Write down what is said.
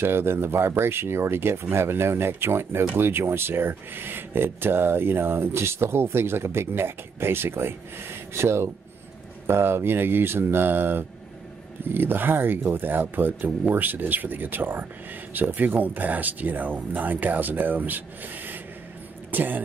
So than the vibration you already get from having no neck joint, no glue joints there. It, you know, just the whole thing's like a big neck, basically. So, you know, using the higher you go with the output, the worse it is for the guitar. So if you're going past, you know, 9,000 ohms, 10.